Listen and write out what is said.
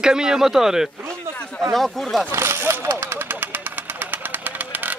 Kamienie motory. No kurwa.